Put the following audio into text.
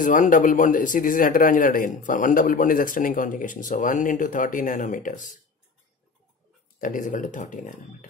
One double bond, see this is heteroannular diene. One double bond is extending conjugation. So 1 into 30 nanometers, that is equal to 30 nanometers.